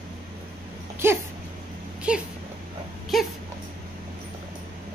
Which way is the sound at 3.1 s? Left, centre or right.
Centre.